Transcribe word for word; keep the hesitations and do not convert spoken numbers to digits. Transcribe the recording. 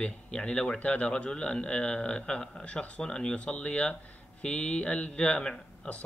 يعني لو اعتاد رجل أن شخص أن يصلي في الجامع.